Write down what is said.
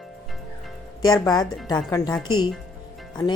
ત્યારબાદ ઢાંકણ ઢાંકી અને